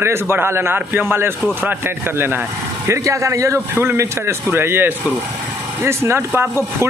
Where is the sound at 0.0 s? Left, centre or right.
Right.